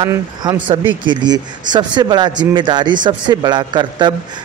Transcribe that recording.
हम सभी के लिए सबसे बड़ा जिम्मेदारी, सबसे बड़ा कर्तव्य।